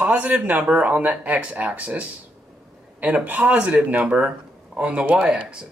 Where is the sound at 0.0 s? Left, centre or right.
Right.